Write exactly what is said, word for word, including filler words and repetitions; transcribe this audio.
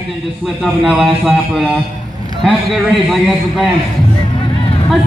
Just slipped up in that last lap, but uh, have a good race, I guess, the fans. Let's